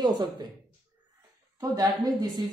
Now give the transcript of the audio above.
हो सकते। तो that mean this is.